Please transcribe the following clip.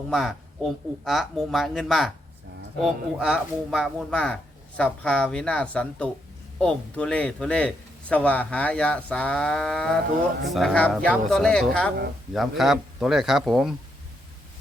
มา โอมอุอะมุมะเงินมา โอมอุอะมุมะมุนมาสัพพาวินาศสันตุ โอมทุเลทุเล สวาหายะสาธุนะครับ ย้ำตัวเลขครับ ย้ำครับ ตัวเลขครับผม